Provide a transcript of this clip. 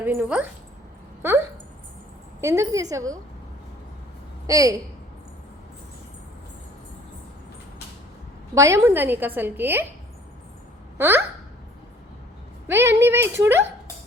అవి నువ్వు? ఎందుకు తీసావు? ఏ భయం ఉందా నీకు అసలుకి? వేయి అన్నీ వేయి చూడు.